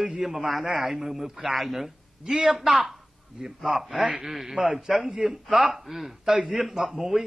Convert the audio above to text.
យាមប្រហែលដែរហើយមើលមើលផ្កាយមើល យាម10 យាម10ហ៎បើអញ្ចឹងយាម10ទៅយាម11។